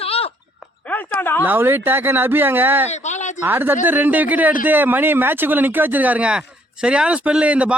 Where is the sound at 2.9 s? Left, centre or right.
Left.